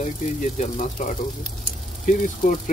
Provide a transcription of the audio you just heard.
है कि ये जलना स्टार्ट हो गया। फिर इसको।